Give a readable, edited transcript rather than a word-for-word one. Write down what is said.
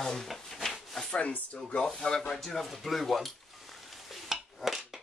a friend's still got. However, I do have the blue one.